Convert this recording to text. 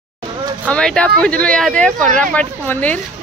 ଆମେ ଏଇଟା ପହଞ୍ଚିଲୁ ଇହାଦେ ପର୍ରାପାଟ ମନ୍ଦିର।